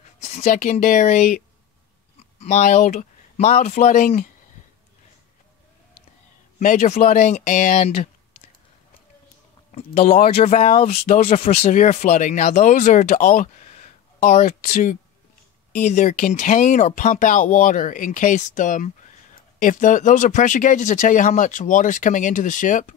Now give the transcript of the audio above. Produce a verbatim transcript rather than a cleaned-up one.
Secondary, mild, mild flooding, major flooding, and the larger valves, those are for severe flooding. Now those are to all are to either contain or pump out water in case the, if the, those are pressure gauges to tell you how much water's coming into the ship.